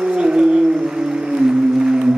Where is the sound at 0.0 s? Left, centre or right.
Centre.